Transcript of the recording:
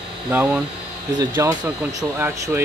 That one is a Johnson Control actuator.